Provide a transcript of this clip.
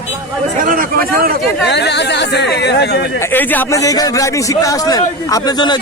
এই যে আপনি যে এখানে ড্রাইভিং শিখতে আসলেন, আপনার জন্য।